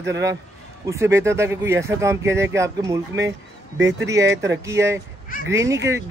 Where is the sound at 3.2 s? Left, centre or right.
Right.